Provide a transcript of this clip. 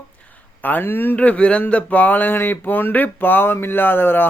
அன்று பிறந்த பாலகனை போன்று பாவமில்லாதவராக.